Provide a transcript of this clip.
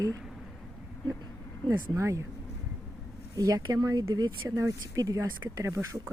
Ну, не знаю. Як я маю дивитися на оці підв'язки, треба шукати.